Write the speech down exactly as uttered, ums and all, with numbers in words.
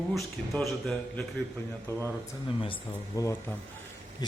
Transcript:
Вушки теж де для кріплення товару, це не ми ставили, було там. І